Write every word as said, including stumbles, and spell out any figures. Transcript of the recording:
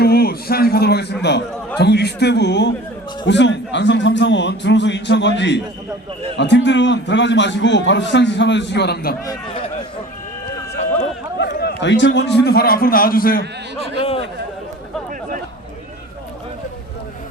시상식 하도록 하겠습니다. 전국 육십 대부 우승 안성 삼성원, 준우승 인천 건지. 아, 팀들은 들어가지 마시고 바로 시상식 참여해 주시기 바랍니다. 자, 인천 건지 팀들 바로 앞으로 나와주세요.